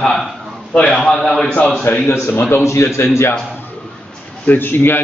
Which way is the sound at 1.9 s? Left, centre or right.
Left.